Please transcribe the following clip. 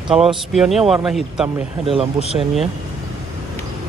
Kalau spionnya warna hitam ya, ada lampu sennya.